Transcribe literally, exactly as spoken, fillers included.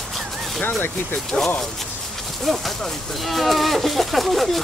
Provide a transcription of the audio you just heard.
It sounds like he said dog. I thought he said.